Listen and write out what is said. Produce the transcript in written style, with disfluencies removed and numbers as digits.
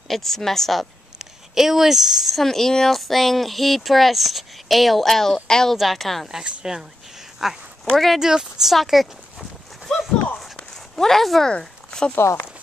It's messed up. It was some email thing. He pressed AOL.com accidentally. Alright, we're gonna do a soccer. Football. Whatever. Football.